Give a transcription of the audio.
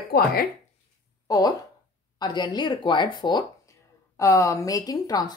Required or are generally required for making